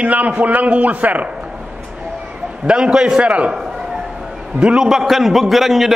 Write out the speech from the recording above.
Nàmp nanguwul fer, danga koy feral. Du lu bakkan bëgg rek ñu.